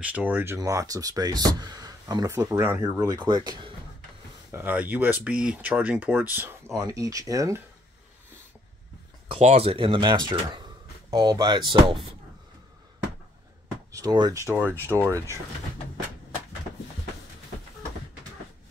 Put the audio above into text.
Storage and lots of space. I'm going to flip around here really quick. USB charging ports on each end. Closet in the master, all by itself. Storage, storage, storage.